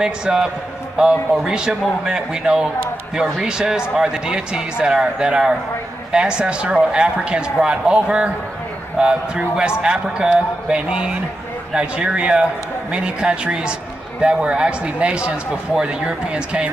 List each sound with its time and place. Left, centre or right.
0.0 s a man's voice: centre